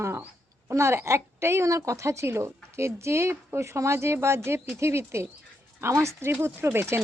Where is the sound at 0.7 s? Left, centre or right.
Right.